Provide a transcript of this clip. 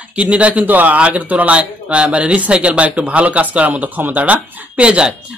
কিডনিটা কিন্তু আগের তুলনায় মানে রিসাইকেল বা একটু ভালো কাজ করার মতো ক্ষমতাটা পেয়ে যায়।